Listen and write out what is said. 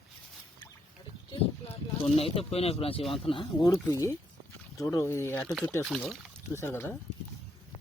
కొన్ని అయితే పోయినాయి ఫ్రెండ్స్. ఈ వంతన ఊడిపోయి చూడు, ఇది ఎట్ట చుట్టేసిందో చూశారు కదా.